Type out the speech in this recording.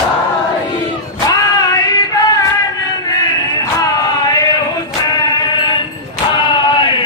भाई बहन में हाय हुसैन, हाय।